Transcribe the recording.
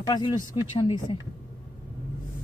Fácil lo escuchan, dice.